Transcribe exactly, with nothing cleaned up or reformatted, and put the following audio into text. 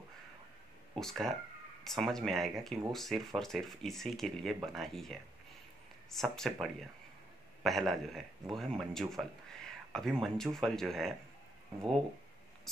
उसका समझ में आएगा कि वो सिर्फ और सिर्फ इसी के लिए बना ही है। सबसे बढ़िया पहला जो है वो है मंजू फल। अभी मंजू फल जो है वो।